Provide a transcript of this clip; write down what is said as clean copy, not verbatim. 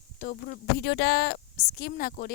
তো ভিডিওটা স্কিপ না করে।